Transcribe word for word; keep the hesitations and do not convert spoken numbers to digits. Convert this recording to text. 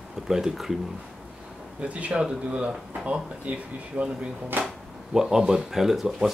Apply the cream. We'll teach you how to do lah, huh? If if you want to bring home. What, what about the pellets? What, what's